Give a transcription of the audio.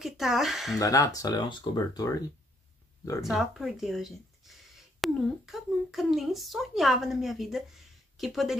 Que tá. Não dá nada, só levar uns cobertor e dormir. Só por Deus, gente. Nunca, nunca nem sonhava na minha vida que poderia.